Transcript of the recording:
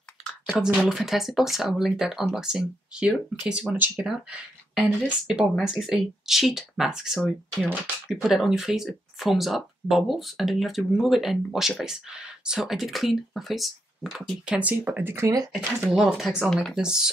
I got this in the Lookfantastic box, so I will link that unboxing here in case you want to check it out. And it is a bubble mask. It's a sheet mask. So, you know, you put that on your face, it foams up, bubbles, and then you have to remove it and wash your face. So I did clean my face. You probably can't see, but I did clean it. It has a lot of text on, like there's